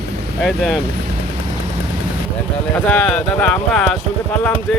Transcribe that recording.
এই দেন। আচ্ছা দাদা, আমরা শুনতে পারলাম যে।